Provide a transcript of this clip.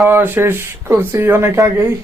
শেষ করছি অনেক আগেই।